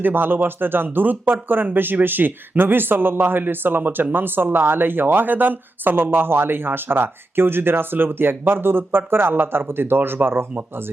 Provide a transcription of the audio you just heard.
যদি ভালোবাসতে চান, দুরূদ পাঠ করেন বেশি বেশি। নবী সাল্লাল্লাহু আলাইহি সাল্লাম বলছেন, মান সাল্লা আলাইহি ওয়াহিদান সাল্লাল্লাহু আলাইহি আশারা। কেউ যদি রাসূলের প্রতি একবার দুরূদ পাঠ করে, আল্লাহ তার প্রতি 10 বার রহমত নাযিল।